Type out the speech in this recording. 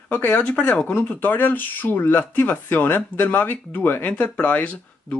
Ok, oggi partiamo con un tutorial sull'attivazione del Mavic 2 Enterprise 2.